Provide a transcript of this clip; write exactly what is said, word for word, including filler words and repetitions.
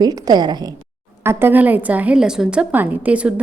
पीठ तयार आहे. आता घालायचं आहे लसूणचं पाणी, ते सुद्धा.